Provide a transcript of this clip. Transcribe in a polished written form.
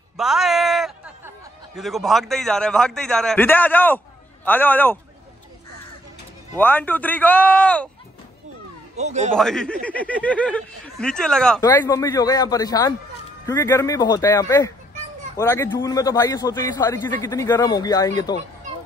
Bye. ये देखो भागते ही जा रहा है, भागते ही जा रहा है। हृदय आ जाओ, आ जाओ, आ जाओ। 1 2 3 गो। ओ भाई नीचे लगा। तो गाइस मम्मी जी हो गए यहाँ परेशान क्योंकि गर्मी बहुत है यहाँ पे, और आगे जून में तो भाई ये सोचो ये सारी चीजें कितनी गर्म होगी आएंगे तो।